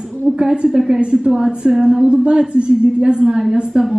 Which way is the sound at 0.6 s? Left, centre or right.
Centre.